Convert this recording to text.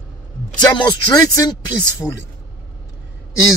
Demonstrating peacefully is